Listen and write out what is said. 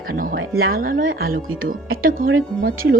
দেখানো হয়, লাল আলোয় আলোকিত একটা ঘরে ঘুমাচ্ছিল।